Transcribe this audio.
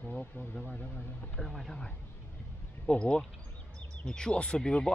Оп, оп, давай, давай, давай, давай, давай. Ого. Нічого собі, ви.